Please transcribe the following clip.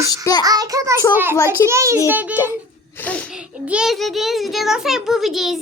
İşte Arkadaşlar, çok vakit gitti. Diğer izlediğiniz videodan sonra bu videoyu.